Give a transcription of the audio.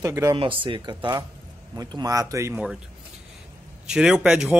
Grama seca, tá? Muito mato aí morto. Tirei o pé de